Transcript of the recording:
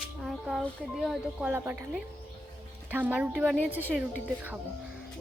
আর কাউকে দিয়ে হয়তো কলা পাঠালে ঠাম্মা রুটি বানিয়েছে, সেই রুটিতে খাবো।